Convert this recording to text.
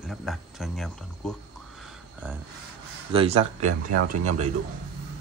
Lắp đặt cho anh em toàn quốc. Đấy. Dây rắc kèm theo cho anh em đầy đủ.